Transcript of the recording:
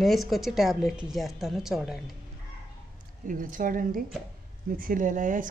వేసుకొచ్చి ట్యాబ్లెట్లు చేస్తాను చూడండి. ఇదిగో చూడండి, మిక్సీలో ఎలా.